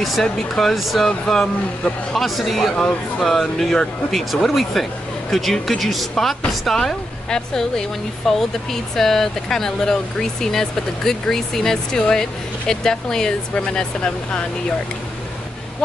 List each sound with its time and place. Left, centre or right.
0.2 s speech: centre
1.2 s speech: centre
2.1 s speech: centre
2.7 s speech: left
3.3 s speech: centre